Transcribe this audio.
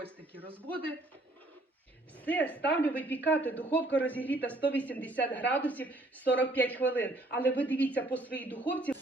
Ось такі розводи. Все, ставлю випікати. Духовка розігріта 180 градусів 45 хвилин. Але ви дивіться по своїй духовці.